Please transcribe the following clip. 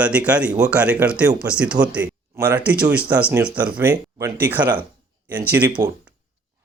पदाधिकारी व कार्यकर्ते उपस्थित होते. मराठी 24 तास न्यूजतर्फे बंटी खरात यांची रिपोर्ट.